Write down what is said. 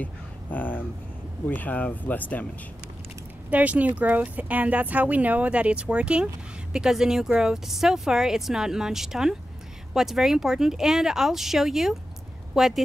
We have less damage. There's new growth, and that's how we know that it's working, because the new growth so far it's not munched on. What's very important, and I'll show you what this